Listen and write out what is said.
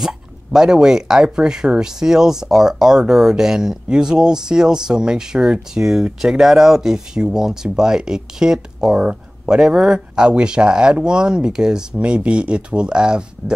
By the way, high pressure seals are harder than usual seals, so make sure to check that out if you want to buy a kit or whatever. I wish I had one because maybe it will have the